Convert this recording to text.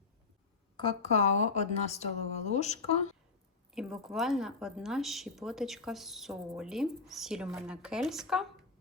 Какао 1 столова ложка. І буквально одна щепоточка солі. Сіль у мене кельтська.